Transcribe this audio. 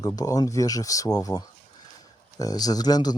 Bo on wierzy w Słowo. Ze względu